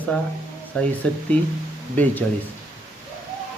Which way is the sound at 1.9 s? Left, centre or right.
Centre.